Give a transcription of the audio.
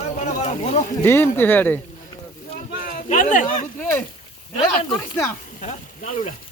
ডিম কি ফেড়ে? করিস না।